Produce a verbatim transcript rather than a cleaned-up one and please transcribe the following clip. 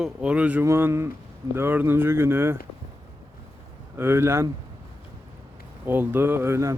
Orucumun dördüncü günü, öğlen oldu. Öğlen.